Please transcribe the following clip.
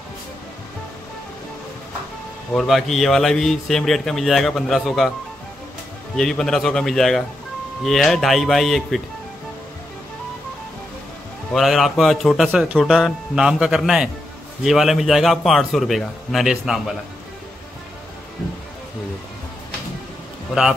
और बाकी ये वाला भी सेम रेट का मिल जाएगा 1500 का, ये भी 1500 का मिल जाएगा। ये है 2.5 बाई 1 फीट। और अगर आपका छोटा सा छोटा नाम का करना है, ये वाला मिल जाएगा आपको 800 रुपये का, नरेश नाम वाला। ये देखो। और आप।